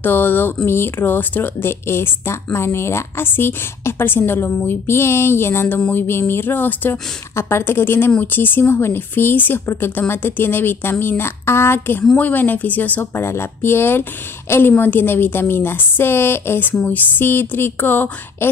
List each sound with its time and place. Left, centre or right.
0.0 s speech: left
12.2 s speech: left
13.1 s speech: left